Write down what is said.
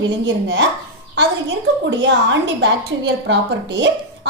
விழுங்கிருங்க. அதில் இருக்கக்கூடிய anti bacterial property.